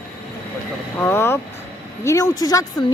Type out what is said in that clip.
Hop. Yine uçacaksın.